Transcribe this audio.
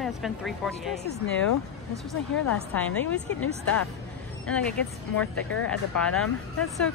I spent $3.48. This is new. This wasn't here last time. They always get new stuff. And like it gets more thicker at the bottom. That's so